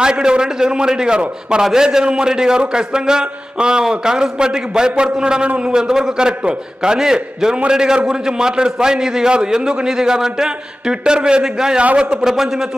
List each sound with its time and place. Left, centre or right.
0.0 s a man's voice: centre